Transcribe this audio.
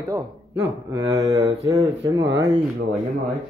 Y todo. No, se ahí lo bañamos ahí.